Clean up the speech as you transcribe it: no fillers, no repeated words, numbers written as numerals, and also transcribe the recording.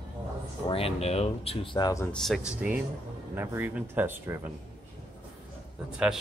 Brand new, 2016, never even test driven. The test